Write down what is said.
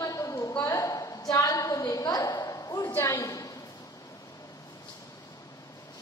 होकर जाल को लेकर उड़ जाएं।